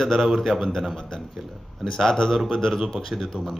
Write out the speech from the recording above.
दरावरती आपण त्यांना मतदान केलं आणि 7,000 रुपये दर जो पक्ष देतो म्हणला.